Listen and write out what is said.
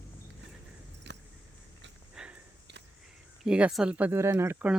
ಈಗ ಸ್ವಲ್ಪ ದೂರ ನಡ್ಕೊಂಡು.